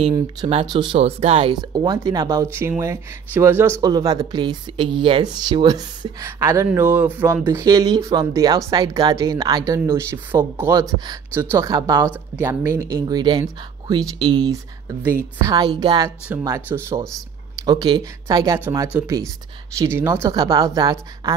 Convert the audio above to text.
Tomato sauce. Guys, one thing about Chinwe, she was just all over the place. Yes, she was, I don't know, from the hailing from the outside garden, I don't know, she forgot to talk about their main ingredient, which is the tiger tomato sauce. Okay, tiger tomato paste. She did not talk about that.